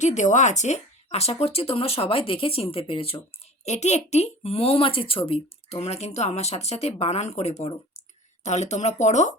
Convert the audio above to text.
দেওয়া আছে, আশা করছি তোমরা সবাই দেখে চিনতে পেরেছো। এটি একটি মৌমাছির ছবি। তোমরা কিন্তু আমার সাথে সাথে বানান করে পড়ো। তাহলে তোমরা পড়ো।